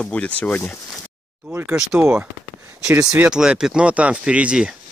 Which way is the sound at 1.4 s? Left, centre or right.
Right.